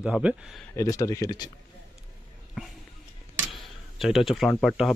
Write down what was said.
হবে। এই ড্রেসটা দেখিয়ে দিচ্ছি। আচ্ছা, এটা হচ্ছে ফ্রন্ট পার্টটা।